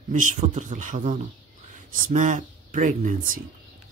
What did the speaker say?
مش فترة الحضانة، اسمها pregnancy.